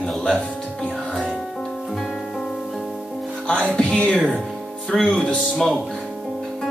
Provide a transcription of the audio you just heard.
The left behind. I peer through the smoke.